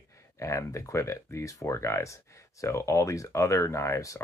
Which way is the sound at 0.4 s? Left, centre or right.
Left.